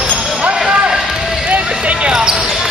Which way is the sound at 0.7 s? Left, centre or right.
Right.